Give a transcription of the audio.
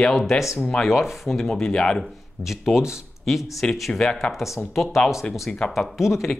É o 10º maior fundo imobiliário de todos e se ele tiver a captação total, se ele conseguir captar tudo que ele